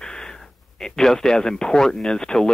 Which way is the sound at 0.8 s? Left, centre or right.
Centre.